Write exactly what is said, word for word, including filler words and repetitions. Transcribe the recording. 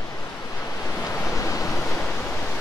(no speech)